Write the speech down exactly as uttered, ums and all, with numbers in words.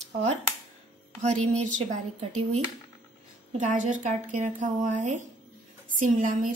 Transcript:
और हरी मिर्च बारीक कटी हुई, गाजर काट के रखा हुआ है, शिमला मिर्च।